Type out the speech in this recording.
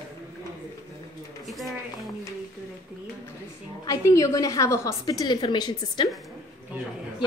Is there any way to retrieve this I think you're going to have a hospital information system. Yeah.